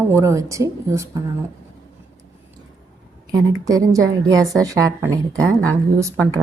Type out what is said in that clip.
ஊற வச்சு யூஸ் பண்ணணும். எனக்கு தெரிஞ்ச ஐடியாஸை ஷேர் பண்ணியிருக்கேன். நாங்கள் யூஸ் பண்ணுற.